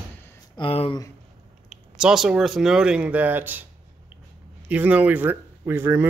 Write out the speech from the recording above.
It's also worth noting that even though we've removed